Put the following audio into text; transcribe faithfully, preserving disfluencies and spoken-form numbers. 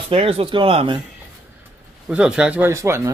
Upstairs, what's going on, man? What's up, Chachi? Why are you sweating, man?